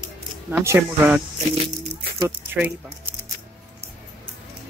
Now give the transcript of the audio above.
Naam siya murag kaning fruit tray ba.